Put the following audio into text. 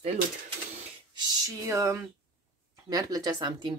Pasteluri și mi-ar plăcea să am timp.